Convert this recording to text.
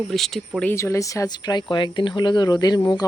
বৃষ্টি পড়েই চলেছে আজ প্রায় কয়েকদিন হলো, তো রোদের মুখ।